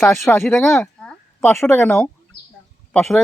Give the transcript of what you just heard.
480 টাকা? 500 টাকা নাও, 500 টাকা।